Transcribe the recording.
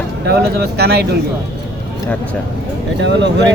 এটা হলো যে কানাই ডুঙ্গি। আচ্ছা। এটা হলো হরিণ।